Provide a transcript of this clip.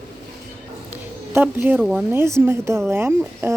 Тоблерони з мигдалем.